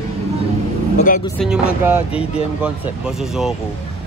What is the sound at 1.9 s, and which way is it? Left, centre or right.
Speech, centre.